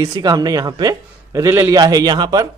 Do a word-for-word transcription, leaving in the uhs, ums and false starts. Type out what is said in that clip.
DC का हमने यहाँ पे रिले लिया है। यहाँ पर।